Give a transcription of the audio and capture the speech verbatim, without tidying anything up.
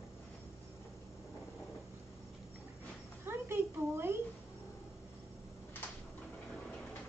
Hi, big boy.